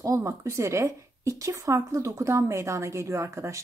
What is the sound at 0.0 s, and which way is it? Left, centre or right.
Speech, right.